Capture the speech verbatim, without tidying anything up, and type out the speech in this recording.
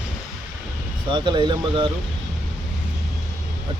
చాకలి ఐలమ్మ గారు.